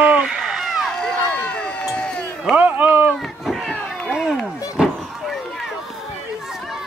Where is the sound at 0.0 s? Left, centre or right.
Centre.